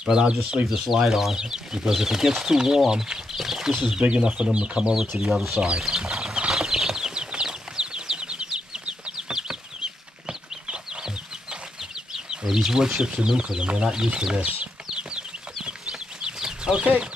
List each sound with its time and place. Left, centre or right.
0.0 s speech: centre
0.7 s speech: centre
4.9 s speech: centre
5.7 s speech: centre
6.5 s a sound: centre
8.5 s chicken: centre
12.4 s speech: centre
15.6 s chicken: centre
16.8 s speech: right